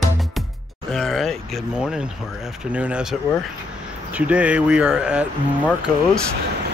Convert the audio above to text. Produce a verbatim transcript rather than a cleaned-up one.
All right, good morning, or afternoon as it were. Today we are at Marco's.